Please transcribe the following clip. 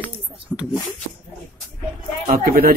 आपके पिताजी?